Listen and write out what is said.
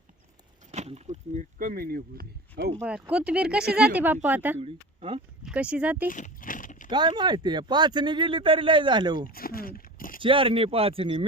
आणि कोथमीर कमी निघू दे हो. बर, कोथबीर कशी जाते बाप्पा आता? हा? कशी जाते? काय माहिती, पाचनी गेली तरी लय झालं हो. चारनी पाचनी.